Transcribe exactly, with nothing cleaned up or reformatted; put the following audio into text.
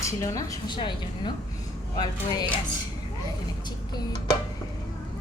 ছিল না শশা, ওই জন্য অল্প হয়ে গেছে। আর এখানে চিকেন।